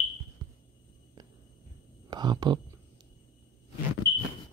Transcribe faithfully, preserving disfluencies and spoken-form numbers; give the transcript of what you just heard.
Pop up.